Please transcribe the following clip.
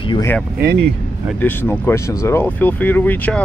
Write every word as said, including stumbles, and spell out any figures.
If you have any additional questions at all, feel free to reach out.